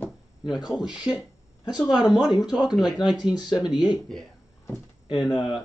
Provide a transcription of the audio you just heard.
And you're like, holy shit, that's a lot of money. We're talking like 1978. Yeah. And